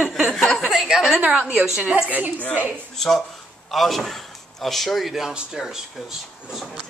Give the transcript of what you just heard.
And then they're out in the ocean. It's good. That seems safe. So I'll show you downstairs because it's